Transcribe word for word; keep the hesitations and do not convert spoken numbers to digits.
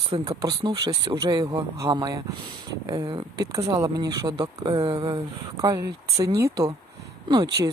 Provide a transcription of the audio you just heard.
Рослинка, проснувшись, уже його гамає. Е, Підказала мені, що до е, кальциніту, ну чи